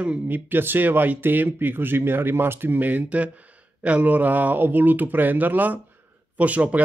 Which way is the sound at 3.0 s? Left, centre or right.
Right.